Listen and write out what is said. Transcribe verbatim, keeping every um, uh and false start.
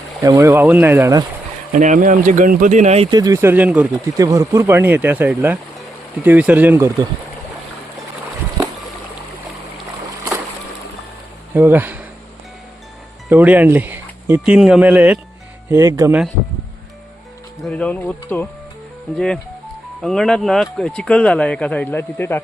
त्यामुळे वाहून नाही जाणार. आणि आम्ही आमचे गणपती ना इथेच विसर्जन करतो. तिथे भरपूर पाणी आहे त्या साईडला, तिथे विसर्जन करतो. हे बघा, एवढी आणली. ही तीन गमेले आहेत, हे एक गमेल घरी जाऊन ओततो. म्हणजे अंगणात ना क- चिखल झाला एका साईडला, तिथे टाक.